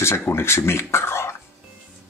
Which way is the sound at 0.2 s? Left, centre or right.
Left.